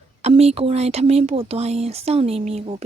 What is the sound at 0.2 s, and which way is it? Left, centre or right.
Speech, right.